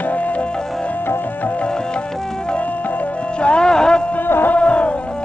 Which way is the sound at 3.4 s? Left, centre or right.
Left.